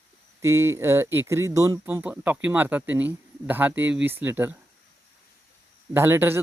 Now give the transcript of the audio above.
ते एकरी 2 pump talkie मारतात त्यांनी, 10 ते 20 लिटर, 10 लिटरच्या.